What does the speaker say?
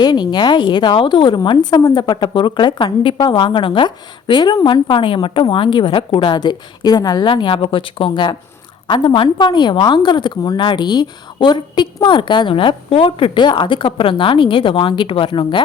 நீங்கள் ஏதாவது ஒரு மண் சம்மந்தப்பட்ட பொருட்களை கண்டிப்பாக வாங்கணுங்க. வெறும் மண் பானையை மட்டும் வாங்கி வரக்கூடாது. இதை நல்லா ஞாபகம் வச்சுக்கோங்க. அந்த மண்பானையை வாங்குறதுக்கு முன்னாடி ஒரு டிக் மார்க்கை அதில் போட்டுட்டு அதுக்கப்புறம் தான் நீங்கள் இதை வாங்கிட்டு வரணுங்க.